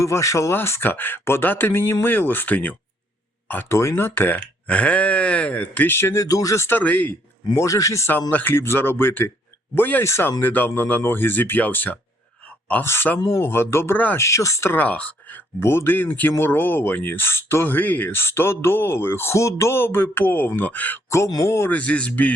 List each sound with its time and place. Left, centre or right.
0.0 s speech: left; by 2.7 s centre
3.7 s speech: left
6.2 s speech: left
6.7 s speech: left
7.5 s speech: left
8.3 s speech: left
10.0 s speech: left
10.4 s speech: left
12.5 s a sound: centre
12.8 s speech: left
14.8 s speech: centre
15.6 s speech: left
21.4 s speech: left
21.7 s speech: centre